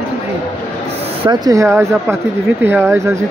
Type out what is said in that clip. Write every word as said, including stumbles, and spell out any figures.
Sete reais, a partir de vinte reais a gente.